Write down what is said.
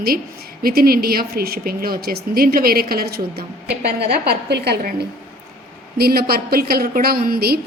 With in India free షిప్పింగ్లో వచ్చేస్తుంది. దీంట్లో వేరే కలర్ చూద్దాం. చెప్పాను కదా, పర్పుల్ కలర్ అండి. దీనిలో పర్పుల్ కలర్ కూడా ఉంది.